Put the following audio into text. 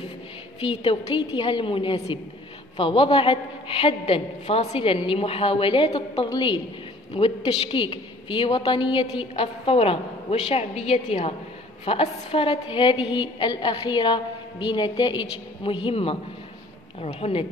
في توقيتها المناسب، فوضعت حدا فاصلا لمحاولات التضليل والتشكيك في وطنية الثورة وشعبيتها، فأسفرت هذه الأخيرة بنتائج مهمة. نروحوا.